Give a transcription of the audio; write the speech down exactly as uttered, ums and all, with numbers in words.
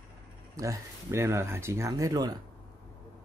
Đây, bên em là hàng chính hãng hết luôn ạ.